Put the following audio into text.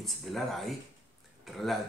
Della Rai, tra l'altro.